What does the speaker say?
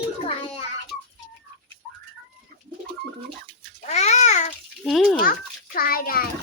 হুম।